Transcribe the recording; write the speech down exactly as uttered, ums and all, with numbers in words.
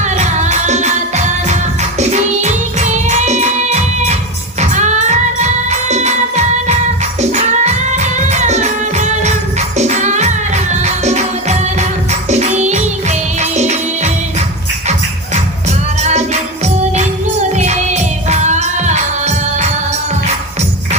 ఆరాధన నీకే. ఆరాధన, ఆరాధన, ఆరాధన నీకే. ఆరాధింతు నిన్ను దేవా.